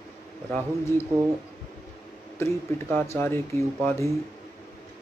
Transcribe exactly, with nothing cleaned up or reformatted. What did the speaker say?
राहुल जी को त्रिपिटकाचार्य की उपाधि।